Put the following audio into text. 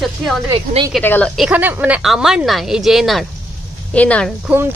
সত্যি আমাদের এখানেই কেটে গেল। এখানে মানে আমার না, এই যে এনার ঘুম।